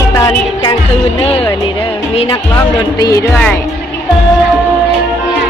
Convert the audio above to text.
ตอนกลางคืนเด้อนี่เด้อมีนักร้องดนตรีด้วย